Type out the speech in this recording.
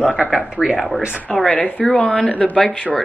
Look, I've got 3 hours. All right, I threw on the bike shorts.